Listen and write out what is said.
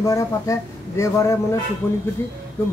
বাৰে পাতে দেওবাৰে মানে টোপনি ক্ষতি।